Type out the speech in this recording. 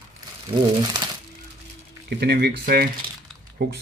वो कितने विक्स है, हुक्स।